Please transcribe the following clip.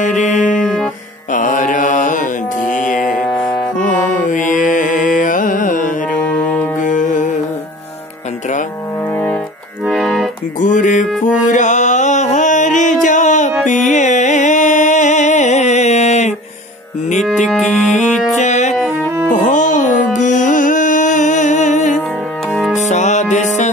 आराधिए होए आरोग। अंतरा। गुरपुरा हर जापिए नित कीचै भोग। साध।